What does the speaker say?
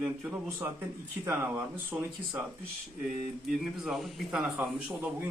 Trendyol'da bu saatten iki tane varmış. Son 2 saatmiş. Birini biz aldık. Bir tane kalmış. O da bugün.